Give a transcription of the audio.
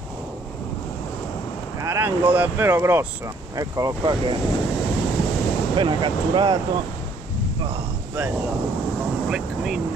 Carango davvero grosso, eccolo qua che appena catturato. Oh, bello, con Black Minnow.